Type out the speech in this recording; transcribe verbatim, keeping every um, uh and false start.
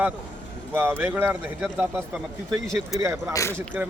वेगवेगळ्या ह्याच्यात जात असताना तिथेही शेतकरी आहे, पण आपल्या शेतकऱ्यांना.